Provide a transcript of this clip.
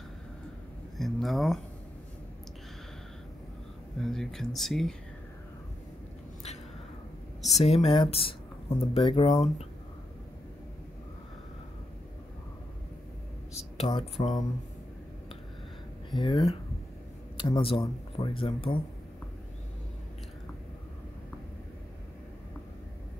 And now, as you can see, same apps on the background. Start from here, Amazon for example.